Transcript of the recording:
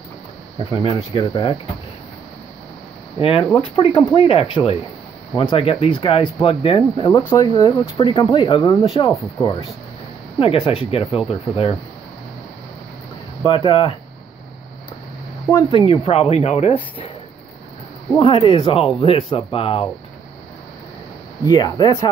Actually, I managed to get it back. And it looks pretty complete, actually. Once I get these guys plugged in, it looks like it looks pretty complete, other than the shelf, of course. And I guess I should get a filter for there. But one thing you probably noticed, what is all this about? Yeah, that's how